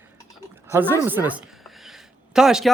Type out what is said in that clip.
Hazır mısınız? Taş, kağıt.